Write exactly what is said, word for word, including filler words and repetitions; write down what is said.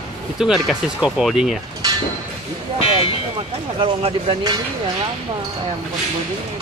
Itu nggak dikasih scaffolding ya? Iya kayak gini makanya kalau nggak diberaniin ini yang lama, yang buat ini.